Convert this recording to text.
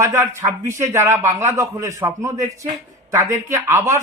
2026-এ যারা বাংলা দখলের স্বপ্ন দেখছে তাদেরকে আবার।